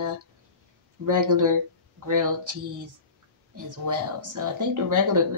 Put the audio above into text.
Regular grilled cheese as well. So I think the regular